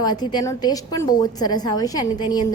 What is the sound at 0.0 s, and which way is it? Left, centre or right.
A woman's voice, centre.